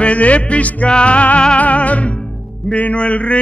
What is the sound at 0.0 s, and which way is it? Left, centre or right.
Speech, left.